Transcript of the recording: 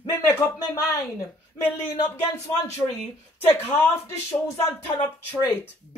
Mi mek up mi mind. Mi lean up against one tree, tek off di shoes and tan up straight.